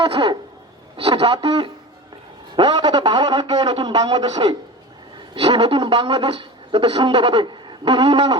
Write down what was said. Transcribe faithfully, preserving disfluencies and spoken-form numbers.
আছে, সে জাতির ওরা যাতে ভালো থাকে নতুন বাংলাদেশে, সে নতুন বাংলাদেশ যাতে সুন্দরভাবে বিনির্মাণ।